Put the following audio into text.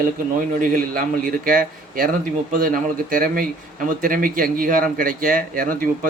நோய் நொடிகள் இல்லாமல் இருக்க. 230 நம்மளுக்கு திறமை, நம்ம திறமைக்கு அங்கீகாரம் கிடைக்க. 230.